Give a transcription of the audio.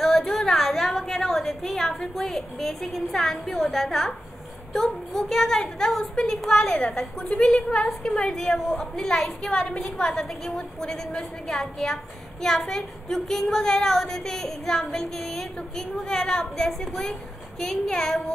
जो राजा वगैरह होते थे या फिर कोई बेसिक इंसान भी होता था तो वो क्या करता था, उस पर लिखवा लेता था, कुछ भी लिखवा उसकी मर्जी है, वो अपनी लाइफ के बारे में लिखवाता था कि वो पूरे दिन में उसने क्या किया। या फिर जो किंग वगैरह होते थे एग्जाम्पल के लिए, तो किंग वगैरह जैसे कोई किंग है वो।